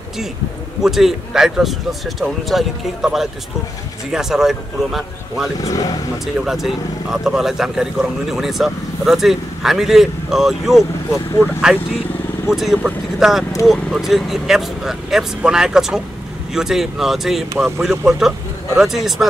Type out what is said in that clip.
को चाहिँ डाइरेक्टर सुजल श्रेष्ठ हुनुहुन्छ। अहिले केही तपाईँलाई त्यस्तो जिज्ञासा रहेको कुरोमा उहाँले त्यसको चाहिँ एउटा चाहिँ तपाईँलाई जानकारी गराउनु नै हुनेछ। र चाहिँ हामीले यो कोड IT को चाहिँ यो प्रतियोगिताको चाहिँ एप्स बनाएका छौँ। यो चाहिँ पहिलोपल्ट र चाहिँ यसमा।